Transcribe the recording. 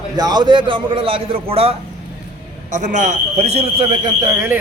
ಯಾವುದೇ ಗ್ರಾಮಗಳಲ್ಲಾಗಿದ್ರೂ ಕೂಡ ಅದನ್ನು ಪರಿಶೀಲಿಸಬೇಕಂತ ಹೇಳಿ.